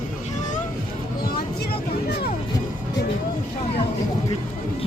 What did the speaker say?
와, 찌라도.